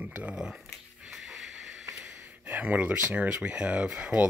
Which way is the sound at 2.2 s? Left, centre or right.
Right.